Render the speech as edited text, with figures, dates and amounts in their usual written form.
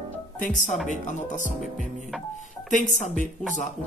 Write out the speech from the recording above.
Tem que saber a notação BPMN. Tem que saber usar o